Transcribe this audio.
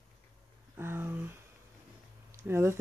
Another